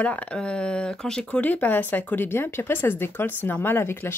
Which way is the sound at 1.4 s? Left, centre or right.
Left.